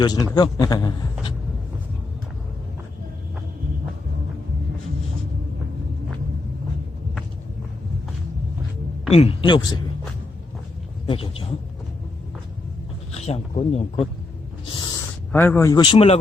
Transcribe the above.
이어지는데요. 여기 보세요. 여기, 여기요. 하얀 꽃, 연꽃. 아이고, 이거 심으려고.